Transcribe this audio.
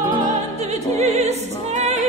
And this day.